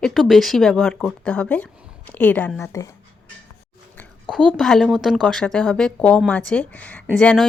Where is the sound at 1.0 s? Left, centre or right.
Left.